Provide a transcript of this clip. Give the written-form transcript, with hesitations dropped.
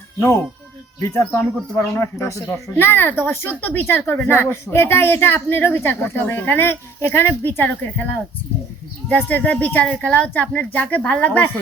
No, বিচার তো আমি করতে পারবো না, সেটা হচ্ছে দর্শক। না না, দর্শক তো বিচার করবে না, এটা এটা আপনারও বিচার করতে হবে। এখানে এখানে বিচারকের খেলা হচ্ছে, জাস্ট এটা বিচারের খেলা হচ্ছে। আপনার যাকে ভাল লাগবে।